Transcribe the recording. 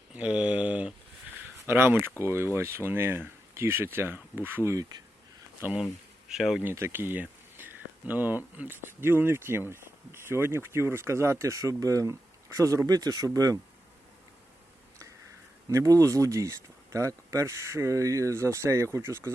Рамочку, і ось вони тішаться, бушують. Там вон ще одні такі є. Ну, діло не в тім. Сьогодні хотів розказати, що зробити, щоб не було злодійства. Так? Перш за все я хочу сказати.